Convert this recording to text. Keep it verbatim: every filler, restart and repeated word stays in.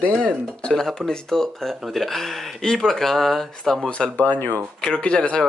Ven, suena japonés y todo. Ah, no, mentira. Y por acá estamos al baño. Creo que ya les había